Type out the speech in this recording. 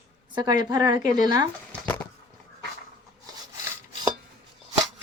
सकाळी फराळ केलेला.